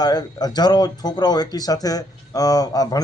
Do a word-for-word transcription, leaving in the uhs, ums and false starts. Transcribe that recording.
હજારો છોકરાઓ એકી સાથે અ, આ ભણ.